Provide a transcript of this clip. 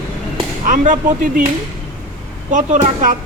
আমরা প্রতিদিন কত রাকাত